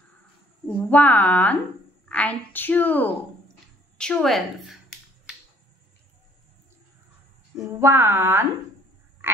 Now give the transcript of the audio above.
1 and 2, 12. 1.